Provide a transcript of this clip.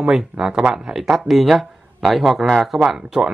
Mình là các bạn hãy tắt đi nhá. Đấy, hoặc là các bạn chọn.